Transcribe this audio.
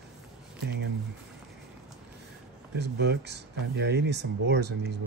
Thing and this books, and yeah, you need some boards in these.